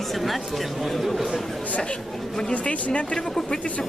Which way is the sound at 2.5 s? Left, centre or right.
Left.